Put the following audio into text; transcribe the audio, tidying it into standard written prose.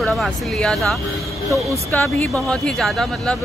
थोड़ा वहाँ से लिया था, तो उसका भी बहुत ही ज़्यादा मतलब।